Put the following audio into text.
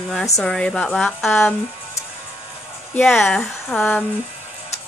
There, sorry about that. Yeah.